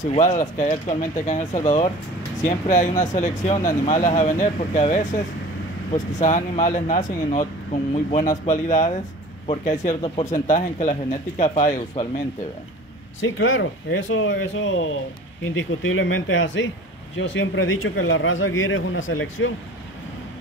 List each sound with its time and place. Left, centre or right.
0.0 s speech: left
6.1 s speech: left
13.4 s a man's voice: left